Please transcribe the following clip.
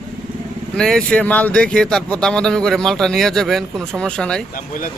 আপনি এসে মাল দেখে তারপর দামাদামি করে মালটা নিয়ে যাবেন, কোনো সমস্যা নাই। দাম বইলা।